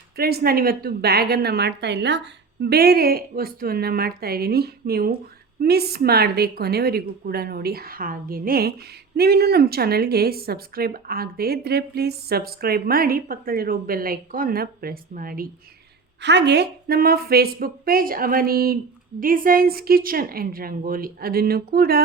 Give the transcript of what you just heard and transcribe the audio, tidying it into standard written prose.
Friends, ನಾನಿವತ್ತು ಬ್ಯಾಗನ್ನು ಮಾಡ್ತಾ ಇಲ್ಲ, ಬೇರೆ ವಸ್ತುವನ್ನು ಮಾಡ್ತಾಯಿದ್ದೀನಿ. ನೀವು ಮಿಸ್ ಮಾಡದೆ ಕೊನೆವರೆಗೂ ಕೂಡ ನೋಡಿ. ಹಾಗೆಯೇ ನೀವಿನ್ನೂ ನಮ್ಮ ಚಾನಲ್ಗೆ ಸಬ್ಸ್ಕ್ರೈಬ್ ಆಗದೇ ಇದ್ದರೆ ಪ್ಲೀಸ್ ಸಬ್ಸ್ಕ್ರೈಬ್ ಮಾಡಿ, ಪಕ್ಕದಲ್ಲಿರೋ ಬೆಲ್ ಐಕಾನ್ನ ಪ್ರೆಸ್ ಮಾಡಿ. ಹಾಗೆ ನಮ್ಮ Facebook page Avani designs kitchen and rangoli ಅದನ್ನು ಕೂಡ.